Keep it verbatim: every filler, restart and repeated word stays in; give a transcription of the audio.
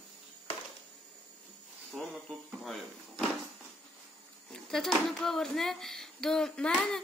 Що ми тут маємо? Тато не поверне до мене.